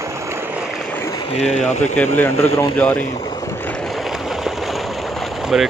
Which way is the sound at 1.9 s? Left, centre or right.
Left.